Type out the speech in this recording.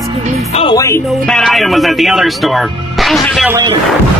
Oh wait, that item was at the other store. I'll head there later.